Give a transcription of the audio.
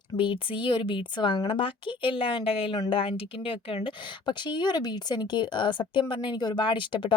Beads, ഈ ഒരു beads വാങ്ങണം. ബാക്കി എല്ലാം എന്റെ കയ്യിലുണ്ട്, ആൻറ്റിക്കിന്റെ ഒക്കെ ഉണ്ട്. പക്ഷേ ഈ ഒരു ബീഡ്സ് എനിക്ക് സത്യം പറഞ്ഞാൽ എനിക്ക് ഒരുപാട് ഇഷ്ടപ്പെട്ടു.